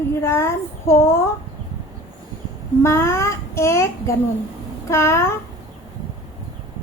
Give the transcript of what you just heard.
Ho, ma, ek, ganun. Ka,